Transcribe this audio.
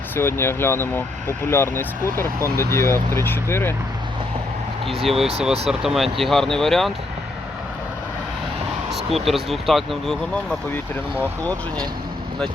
Сьогодні глянемо популярний скутер Honda Dio F34, який з'явився в асортименті, гарний варіант. Скутер з двохтактним двигуном на повітряному охолодженні.